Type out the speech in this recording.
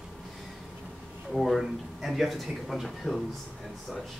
And you have to take a bunch of pills and such.